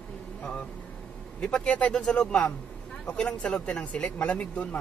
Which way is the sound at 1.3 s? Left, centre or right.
Centre.